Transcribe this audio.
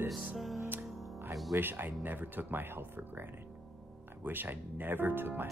This. I wish I never took my health for granted. I wish I never took my